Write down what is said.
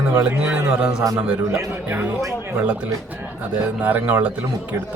വിളഞ്ഞീന്ന് പറയുന്ന സാധനം വരില്ല ഈ വെള്ളത്തിൽ, അതായത് നാരങ്ങ വെള്ളത്തിൽ മുക്കിയെടുത്താൽ.